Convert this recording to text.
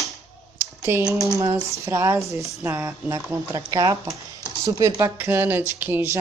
Tem umas frases na contracapa super bacana de quem já